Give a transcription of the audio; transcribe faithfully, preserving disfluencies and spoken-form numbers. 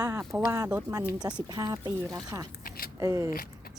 เพราะว่ารถมันจะ สิบห้า ปีแล้วค่ะ เออ